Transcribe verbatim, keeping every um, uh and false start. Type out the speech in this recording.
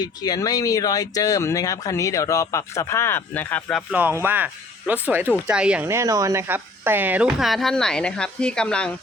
เขียนไม่มีรอยเจิมนะครับคันนี้เดี๋ยวรอปรับสภาพนะครับ รับรองว่ารถสวยถูกใจอย่างแน่นอนนะครับ แต่ลูกค้าท่านไหนนะครับที่กำลัง